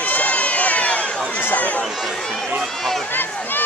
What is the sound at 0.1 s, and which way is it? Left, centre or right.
Run, left.